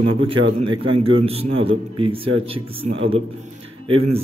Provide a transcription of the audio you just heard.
Bu kağıdın ekran görüntüsünü alıp bilgisayar çıktısını alıp evinize